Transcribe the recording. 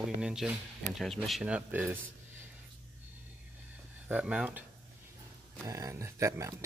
Holding engine and transmission up is that mount and that mount.